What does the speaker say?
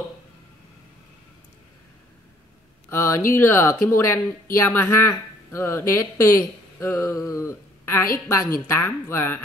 Như là cái model Yamaha DSP AX 3008 và.